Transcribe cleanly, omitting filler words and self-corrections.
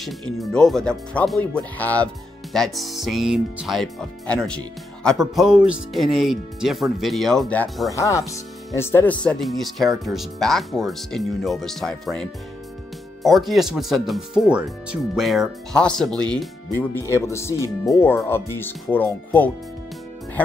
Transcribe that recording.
In Unova that probably would have that same type of energy. I proposed in a different video that perhaps instead of sending these characters backwards in Unova's time frame, Arceus would send them forward to where possibly we would be able to see more of these quote-unquote